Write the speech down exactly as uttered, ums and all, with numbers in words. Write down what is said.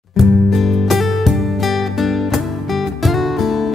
(no speech)